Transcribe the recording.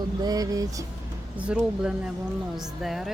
9. Зроблене воно з дерева.